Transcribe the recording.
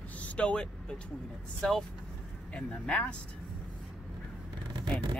Stow it between itself and the mast. And